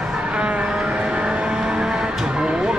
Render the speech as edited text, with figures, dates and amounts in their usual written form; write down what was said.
โอ้โห